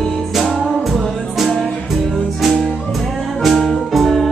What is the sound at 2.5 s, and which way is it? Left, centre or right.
Music, centre.